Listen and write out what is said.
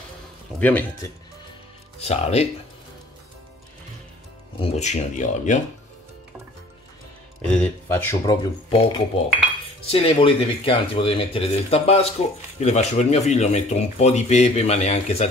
Ovviamente sale, un goccino di olio. Vedete, faccio proprio poco poco. Se le volete piccanti potete mettere del tabasco, io le faccio per mio figlio, metto un po' di pepe, ma neanche.